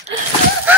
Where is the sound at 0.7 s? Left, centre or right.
Centre.